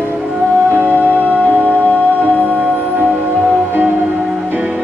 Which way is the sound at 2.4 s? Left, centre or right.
Right.